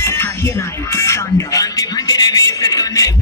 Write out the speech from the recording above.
Thahia 9, Tanda.